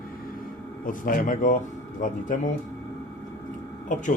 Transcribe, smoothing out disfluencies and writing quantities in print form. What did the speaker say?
Od znajomego 2 dni temu. Obciął.